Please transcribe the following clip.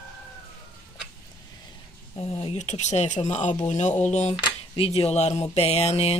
YouTube səhifəmə abunə olun, videolarımı bəyənin.